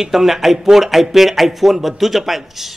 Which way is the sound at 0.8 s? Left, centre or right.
Centre.